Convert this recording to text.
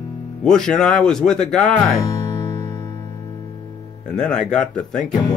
Wishing I was with a guy. And then I got to thinking.